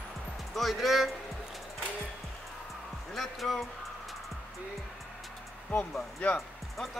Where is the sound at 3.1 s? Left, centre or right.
Centre.